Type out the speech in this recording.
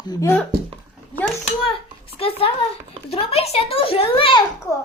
Я що сказала, зробися дуже легко.